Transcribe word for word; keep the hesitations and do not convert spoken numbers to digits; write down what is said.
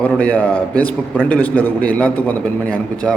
அவருடைய Facebook friend லிஸ்ட்டில் இருக்கக்கூடிய எல்லாத்துக்கும் அந்த பெண்மணி அனுப்பிச்சா.